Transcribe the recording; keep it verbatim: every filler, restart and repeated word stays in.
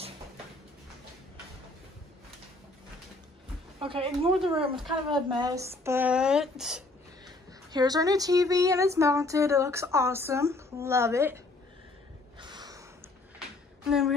Okay, ignore the room. It's kind of a mess, but here's our new T V and it's mounted. It looks awesome. Love it. And then we